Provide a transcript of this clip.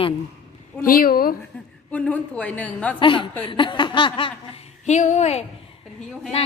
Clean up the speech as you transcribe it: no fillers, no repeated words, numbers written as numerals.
น หิว อุดหนุนถ้วยหนึ่งเนาะสำหรับเพิ่น หิวเว้ย เพิ่นหิวแฮง นั่